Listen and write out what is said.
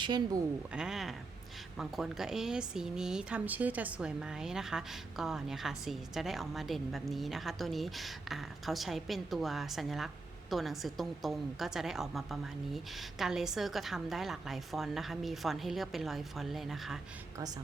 Blue บางคนก็เอ๊ะสีนี้ทำชื่อจะสวยไหมนะคะ ก็เนี่ยค่ะสีจะได้ออกมาเด่นแบบนี้นะคะ ตัวนี้ เขาใช้เป็นตัวสัญลักษณ์ตัวหนังสือตรงๆ ก็จะได้ออกมาประมาณนี้ การเลเซอร์ก็ทำได้หลากหลายฟอนต์นะคะ มีฟอนต์ให้เลือกเป็นร้อยฟอนต์เลยนะคะ ก็สา